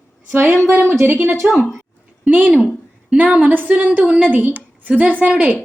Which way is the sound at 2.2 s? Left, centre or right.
Right.